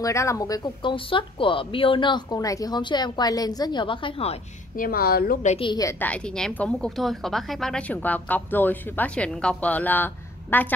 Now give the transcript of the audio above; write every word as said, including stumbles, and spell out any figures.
Người đang là một cái cục công suất của Pioneer. Cục này thì hôm trước em quay lên rất nhiều bác khách hỏi, nhưng mà lúc đấy thì hiện tại thì nhà em có một cục thôi. Có bác khách bác đã chuyển qua cọc rồi, bác chuyển cọc ở là ba trăm.